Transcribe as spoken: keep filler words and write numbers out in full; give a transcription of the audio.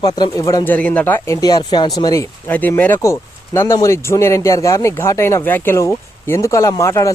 పత్రం ఇవ్వడం జరిగిందట ఎన్టీఆర్ ఫ్యాన్స్. మరి అయితే ఈ మేరకు నందమూరి జూనియర్ ఎన్టీఆర్ గారిని ఘాటైన వ్యాఖ్యలు ఎందుకు అలా మాట్లాడాల్సి.